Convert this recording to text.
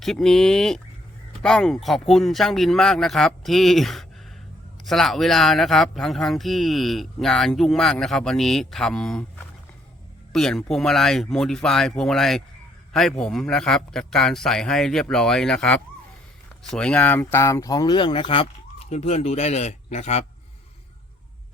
คลิปนี้ ต้องขอบคุณช่างบินมากนะครับ ที่ สละเวลานะครับ ทั้งที่งานยุ่งมากนะครับ วันนี้ทำ เปลี่ยนพวงมาลัย modify พวงมาลัยให้ผมนะครับจากการใส่ให้เรียบร้อยนะครับ สวยงามตามท้องเรื่องนะครับ เพื่อนๆดูได้เลยนะครับ